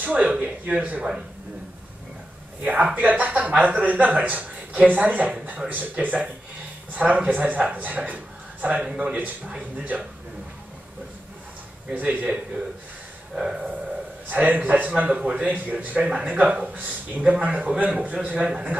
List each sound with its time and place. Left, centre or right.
0.2 s speech: centre
2.6 s a man's voice: right
11.9 s speech: right
13.3 s a sound: centre
14.3 s speech: right
15.4 s speech: right
16.0 s speech: centre